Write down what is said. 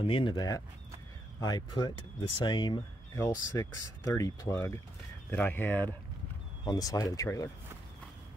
On the end of that, I put the same L630 plug that I had on the side of the trailer.